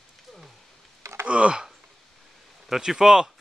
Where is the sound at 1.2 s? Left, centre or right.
Right.